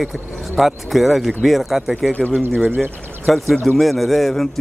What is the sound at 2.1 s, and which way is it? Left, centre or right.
Speech, left.